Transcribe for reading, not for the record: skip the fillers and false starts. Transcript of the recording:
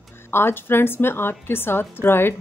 आज फ्रेंड्स मैं आपके साथ ड्राइड